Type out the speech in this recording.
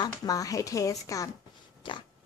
มาให้ test กัน จ้ะ